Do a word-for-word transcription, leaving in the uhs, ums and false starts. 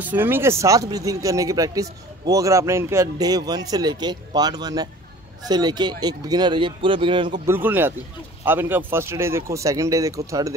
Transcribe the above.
Swimming के साथ breathing करने की प्रैक्टिस, वो अगर आपने इनका डे वन से लेके पार्ट वन है से लेके एक बिगिनर है, ये पूरे बिगिनर इनको बिल्कुल नहीं आती। आप इनका फर्स्ट डे देखो, सेकंड डे देखो, थर्ड।